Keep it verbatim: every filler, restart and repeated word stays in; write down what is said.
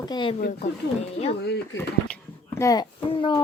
소개해 볼 건데요. 네,